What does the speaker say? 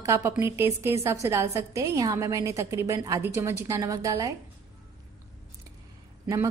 आप अपनी टेस्ट के हिसाब से डाल सकते हैं। यहाँ में मैंने तकरीबन आधी चम्मच जितना नमक डाला है। नमक।